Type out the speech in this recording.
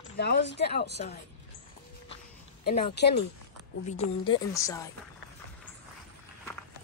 That was the outside. And now Kenny will be doing the inside.